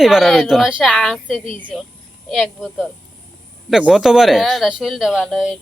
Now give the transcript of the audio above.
এবার আর হইতো না। রস আছে ফ্রিজও এক বোতল। এটা গতবারে। হ্যাঁ, শরীরটা ভালো।